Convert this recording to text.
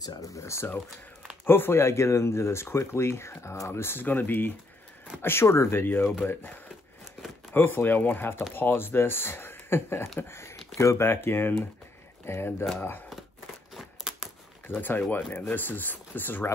Out of this. So hopefully I get into this quickly. This is going to be a shorter video, but hopefully I won't have to pause this, go back in, and because I tell you what, man, this is